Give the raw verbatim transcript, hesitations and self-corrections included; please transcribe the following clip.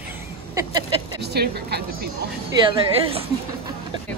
There's two different kinds of people. Yeah, there is.